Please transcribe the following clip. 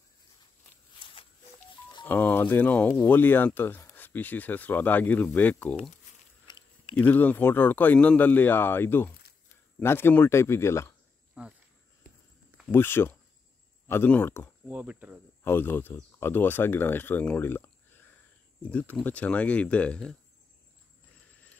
ಅದೇನೋ ಓಲಿಯಾ ಅಂತ ಸ್ಪೀಶೀಸ್ ಹೆಸರು, ಅದಾಗಿರಬೇಕು. ಇದ್ರದ್ದೊಂದು ಫೋಟೋ ಹೊಡ್ಕೊ. ಇನ್ನೊಂದಲ್ಲಿ ಇದು ನಾಚಿಕೆ ಮುಳ್ಳು ಟೈಪ್ ಇದೆಯಲ್ಲ ಬುಷ್ಷು, ಅದನ್ನು ಹೊಡ್ಕೊ. ಹೂವು ಬಿಟ್ಟಿರೋದು. ಹೌದು ಹೌದು ಹೌದು, ಅದು ಹೊಸ ಗಿಡ, ಎಷ್ಟೊಂದು ನೋಡಿಲ್ಲ. ಇದು ತುಂಬ ಚೆನ್ನಾಗೇ ಇದೆ.